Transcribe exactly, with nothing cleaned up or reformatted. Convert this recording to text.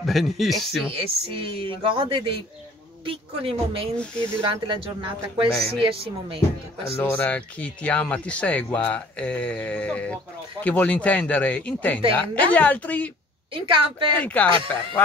Benissimo. E si, e si gode dei piccoli momenti durante la giornata, qualsiasi momento. Qualsiasi. Allora, chi ti ama ti segua, eh, chi vuole intendere intenda, intenda. E gli altri in camper. In camper.